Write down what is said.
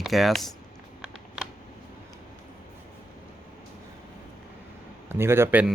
แก๊ส อันนี้ก็จะเป็น